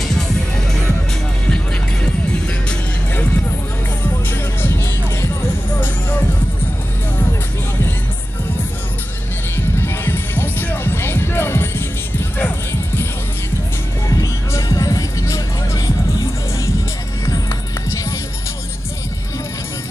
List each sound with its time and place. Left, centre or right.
4.3 s music: left
9.8 s music: left
14.0 s music: left
17.3 s music: left